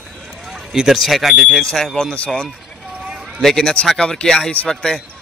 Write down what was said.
इधर 6 का डिफेंस है, बोनस ऑन, लेकिन अच्छा कवर किया है इस वक्त।